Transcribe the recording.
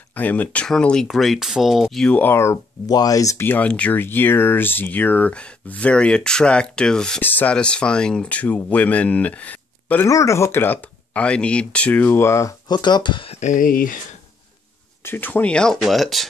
I am eternally grateful. You are wise beyond your years. You're very attractive, satisfying to women. But in order to hook it up, I need to hook up a 220 outlet.